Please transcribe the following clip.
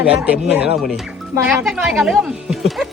แหวนเต็มเลยนะมื้อนี้ มาจักหน่อยก็ลืม